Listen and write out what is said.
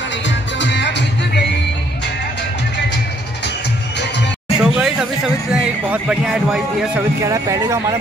तो गाइस अभी सवित ने एक बहुत बढ़िया एडवाइस दिया। सवित कह रहा है पहले जो हमारा